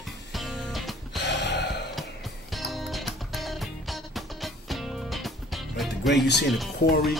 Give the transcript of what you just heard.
Right, the gray you see in the quarry.